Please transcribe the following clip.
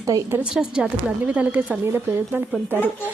ధనుసు రాశి జాతకులు అన్ని విధాలుగా సమయంలో ప్రయోజనాలు పొందుతారు.